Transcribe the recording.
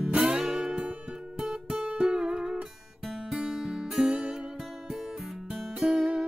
(no speech)